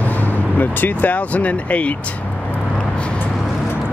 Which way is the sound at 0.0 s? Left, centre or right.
Left.